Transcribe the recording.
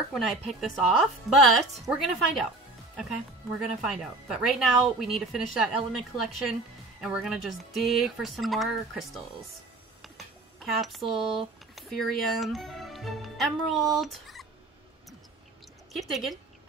When I pick this off, but we're gonna find out. Okay, we're gonna find out. But right now we need to finish that element collection and we're gonna just dig for some more crystals. Capsule, Ferium, emerald. Keep digging.